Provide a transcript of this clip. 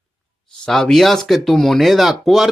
¿Sabías que tu moneda cuarta?